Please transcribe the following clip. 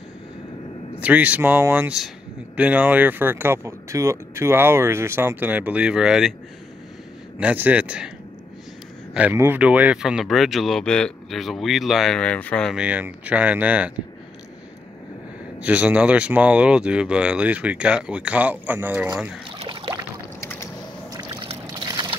Three small ones. Been out here for a couple, two hours or something, I believe, already. And that's it. I moved away from the bridge a little bit. There's a weed line right in front of me. I'm trying that. Just another small little dude, but at least we caught another one.